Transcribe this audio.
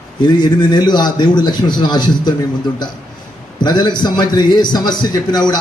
ఇది 8 నెలలు ఆ దేవుడు లక్ష్మీనరసింహ ఆశీస్సుతో మేము ముందుంటా. ప్రజలకు సంబంధించిన ఏ సమస్య చెప్పినా కూడా.